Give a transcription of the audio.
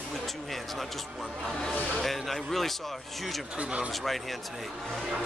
With two hands, not just one. And I really saw a huge improvement on his right hand today.